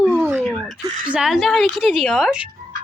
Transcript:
Çok güzel de hareket ediyor.